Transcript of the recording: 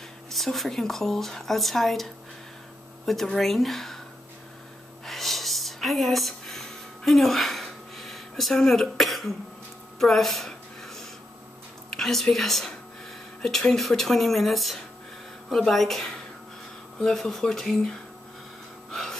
It's so freaking cold outside with the rain. It's just, I guess, I know I sound out of breath. It's because I trained for 20 minutes on a bike on level 14.